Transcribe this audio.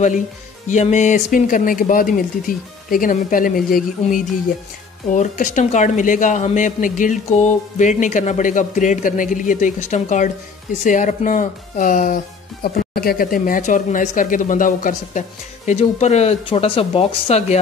वाली, ये हमें स्पिन करने के बाद ही मिलती थी, लेकिन हमें पहले मिल जाएगी, उम्मीद यही है। और कस्टम कार्ड मिलेगा हमें, अपने गिल्ड को वेट नहीं करना पड़ेगा अपग्रेड करने के लिए। तो ये कस्टम कार्ड, इससे यार अपना क्या कहते हैं मैच ऑर्गेनाइज करके तो बंदा वो कर सकता है। ये जो ऊपर छोटा सा बॉक्स सा गया।